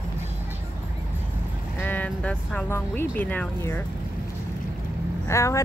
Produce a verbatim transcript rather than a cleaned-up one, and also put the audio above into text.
And that's how long we've been out here. Out.